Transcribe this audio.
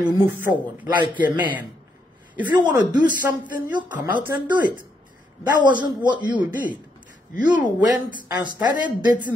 You move forward like a man. If you want to do something, you come out and do it. That wasn't what you did. You went and started dating.